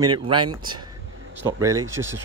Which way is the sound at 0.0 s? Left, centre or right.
Centre.